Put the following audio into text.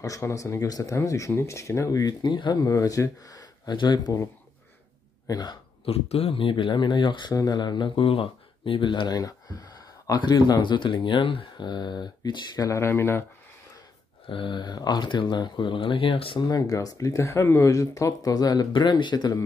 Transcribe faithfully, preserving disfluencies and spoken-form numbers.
Oshxonasini ko'rsatamiz. Shunday kichkina, уютный, hamma vaji ajoyib bo'lib mana turibdi. Mebel ham yana yaxshi nalardan qo'yilgan. Mebellar yana akrildan zo'tilgan, вытяжка lar ham yana Arteldan qo'yilgan ekan yaxshisidan, gaz plita, hamma o'zi top toza, hali bir ham ishlatilmagan.